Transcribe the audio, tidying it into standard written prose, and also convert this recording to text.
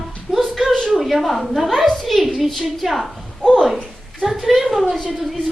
Ну скажу я вам, на весь рік відчуття. Ой, затрималася тут із.